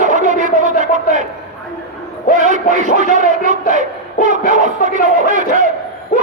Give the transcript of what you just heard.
থাকলে দিয়ে পদত্যাগ করতেন। ওই পুলিশ অফিসারের বিরুদ্ধে কোন ব্যবস্থা কি নেওয়া হয়েছে?